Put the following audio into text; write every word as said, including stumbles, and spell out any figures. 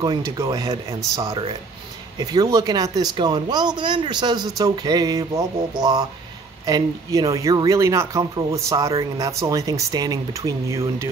Going to go ahead and solder it. If you're looking at this going, well, the vendor says it's okay, blah, blah, blah, and you know, you're really not comfortable with soldering and that's the only thing standing between you and doing